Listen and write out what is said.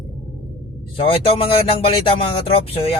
So ito mga nang balita mga katrop. So.